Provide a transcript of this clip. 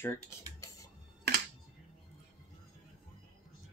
Jerk.